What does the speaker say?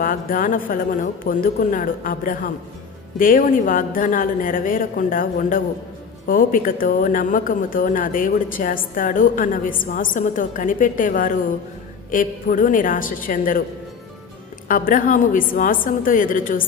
వాగ్దాన ఫలమును పొందుకున్నాడు అబ్రహాం. దేవుని వాగ్దానాలు నెరవేరకుండా ఉండవు. ఓపికతో, నమ్మకముతో నా దేవుడు చేస్తాడు అన్న విశ్వాసముతో కనిపెట్టేవారు ఎప్పుడూ నిరాశ చెందరు. అబ్రహాము విశ్వాసముతో ఎదురుచూసి.